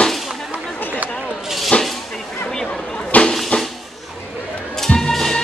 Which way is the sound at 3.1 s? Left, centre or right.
Left.